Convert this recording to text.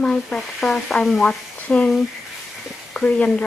My breakfast, I'm watching Korean.